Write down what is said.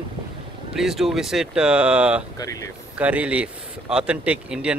Please do visit Curry Leaf. Curry Leaf, authentic Indian.